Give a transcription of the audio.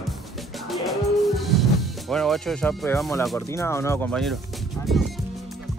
Bueno, guacho, ¿ya pegamos la cortina o no, compañero?